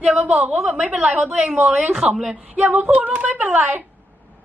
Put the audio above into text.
อย่ามาบอกว่าแบบไม่เป็นไรเพราะตัวเองมองแล้วยังขำเลย อย่ามาพูดว่าไม่เป็นไร